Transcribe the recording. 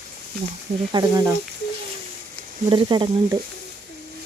ഇതാ, ഇവിടെ കടങ്ങുണ്ടോ? ഇവിടെ ഒരു കടങ്ങുണ്ട്.